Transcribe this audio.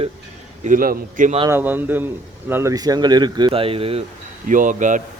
இதில் முக்கியமான வந்து நல்ல விஷயங்கள் இருக்குது. தயிர், யோகட்.